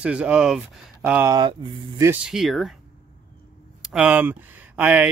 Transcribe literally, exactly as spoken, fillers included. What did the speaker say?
Of uh, this here. Um, I.